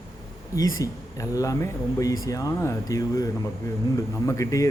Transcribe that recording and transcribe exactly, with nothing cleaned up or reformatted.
Easy, எல்லாமே ரொம்ப ஈஸியான தீர்வு நமக்கு உண்டு, நம்மக்கிட்டேயே.